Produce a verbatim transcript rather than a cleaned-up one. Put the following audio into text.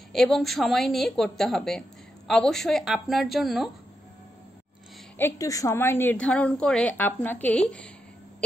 এবং সময় নিয়ে করতে হবে। অবশ্যই আপনার জন্য একটু সময় নির্ধারণ করে আপনাকেই।